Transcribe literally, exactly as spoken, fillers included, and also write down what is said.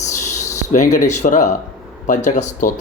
వెంకటేశ్వర పంచక స్తోత్రం.